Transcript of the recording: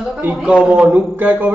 Y como nunca he cobrado.